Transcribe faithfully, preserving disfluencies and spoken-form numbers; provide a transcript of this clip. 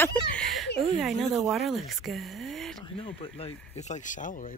Ooh, I know the water looks good. I know, but like, it's like shallow, right?